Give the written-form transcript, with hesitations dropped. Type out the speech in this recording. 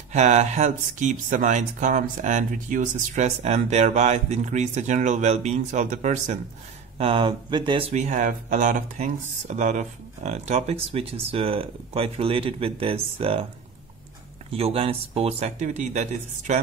Helps keeps the mind calm and reduce stress and thereby increase the general well-being of the person. With this, we have a lot of things, a lot of topics which is quite related with this yoga and sports activity, that is strength.